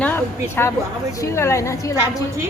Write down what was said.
นะชาบูชื่ออะไรนะชื่อร้านชื่อ ชาบูชิ